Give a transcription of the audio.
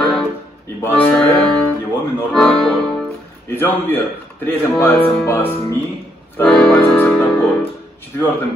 ре и бас ре, его минорный аккорд. Идем вверх. Третьим пальцем бас ми, вторым пальцем септаккорд, четвертым